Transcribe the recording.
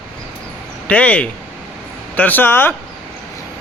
டேய் தர்ஷா.